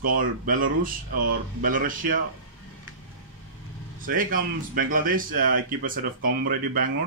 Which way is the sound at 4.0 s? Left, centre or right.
Right.